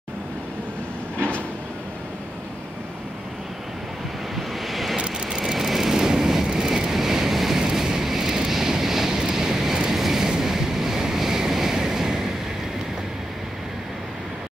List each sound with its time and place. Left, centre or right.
4.4 s vehicle: centre
4.9 s vehicle: right
5.4 s vehicle: centre